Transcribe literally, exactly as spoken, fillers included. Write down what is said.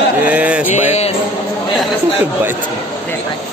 Yes, bait. Bait.